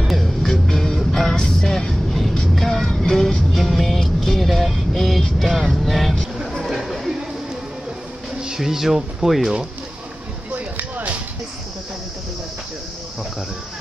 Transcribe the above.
ぐ汗光る君綺麗だね。首里城っぽいよ。わかる。